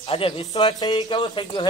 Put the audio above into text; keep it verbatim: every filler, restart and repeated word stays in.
આજે વિશ્વ છે એ કેવું થઈ ગયું?